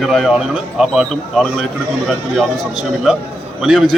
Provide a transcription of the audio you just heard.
ആളുകൾ ആ പാട്ടും ആളുകൾ ഏറ്റെടുക്കുന്ന കാര്യത്തിൽ യാതൊരു സംശയമില്ല. വലിയ വിജയം.